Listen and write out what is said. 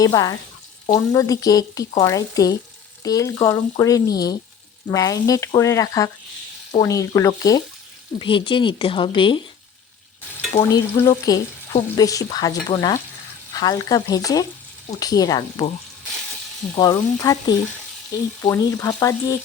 এবার অন্যদিকে একটি কড়াইতে তেল গরম করে নিয়ে ম্যারিনেট করে রাখা পনিরগুলোকে ভেজে নিতে হবে। পনিরগুলোকে খুব বেশি ভাজবো না, হালকা ভেজে উঠিয়ে রাখবো। গরম ভাতে এই পনির ভাপা দিয়ে।